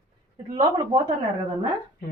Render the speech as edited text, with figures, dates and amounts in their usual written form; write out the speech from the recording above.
ఇట్లా లోపలికి పోతున్నారు కదన్నా.